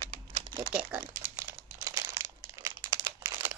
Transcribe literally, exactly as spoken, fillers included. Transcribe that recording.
เดี๋ยวแกะก่อน